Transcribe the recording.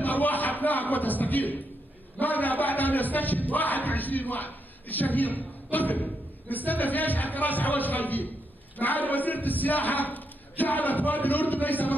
أرواح ابنائك وتستقيل. ماذا بعد ان يستشهد 21 واحد الشهيد طفل؟ نستنى في إيش على الكراسي حواش خايفين. معالي وزيرة السياحة جعلت وادي الأردن ليس.